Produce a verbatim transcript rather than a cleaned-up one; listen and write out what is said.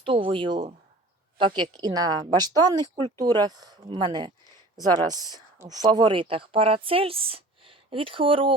Використовую, так як і на баштанних культурах, в мене зараз в фаворитах Парацельс від хвороб.